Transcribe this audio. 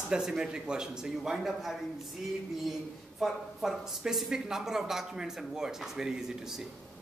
The symmetric version. So you wind up having Z being, for specific number of documents and words, it's very easy to see.